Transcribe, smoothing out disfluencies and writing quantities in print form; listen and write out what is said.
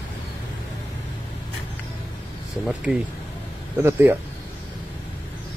Smart key rất là tiện.